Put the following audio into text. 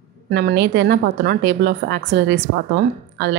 நம்ம நேற்று என்ன பார்த்தோம்னா table of auxiliaries பார்த்தோம். அதில்.